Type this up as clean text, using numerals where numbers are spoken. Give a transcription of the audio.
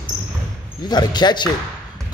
You gotta catch it.